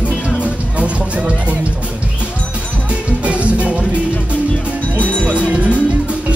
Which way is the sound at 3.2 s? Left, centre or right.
Right.